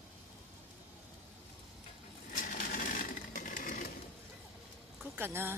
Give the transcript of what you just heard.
こうかな。